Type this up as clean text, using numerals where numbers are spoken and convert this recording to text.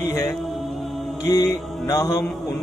है कि न हम उन।